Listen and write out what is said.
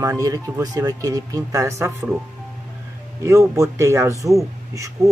Maneira que você vai querer pintar essa flor. Eu botei azul escuro.